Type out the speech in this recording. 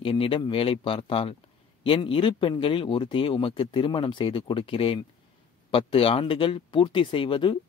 என்னிடம் வேலை பார்த்தால் என் இரு பெண்களில் ஒருத்தியை உமக்கு திருமணம் செய்து கொடுக்கிறேன். 10 ஆண்டுகள் பூர்த்தி செய்வது